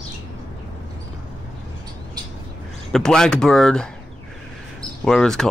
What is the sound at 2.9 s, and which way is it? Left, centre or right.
Speech, centre.